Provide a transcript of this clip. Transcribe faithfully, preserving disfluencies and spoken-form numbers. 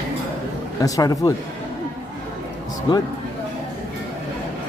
Let's try the food. It's good.